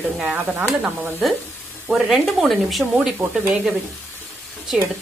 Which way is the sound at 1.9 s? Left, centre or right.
Centre.